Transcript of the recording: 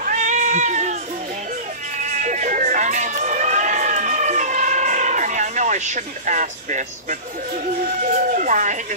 Ernie, I know I shouldn't ask this, but why is